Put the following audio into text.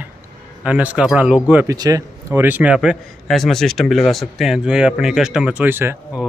NS का अपना लोगो है पीछे, और इसमें आप SMS system भी लगा सकते हैं, जो ये अपनी कस्टमर चॉइस है। और।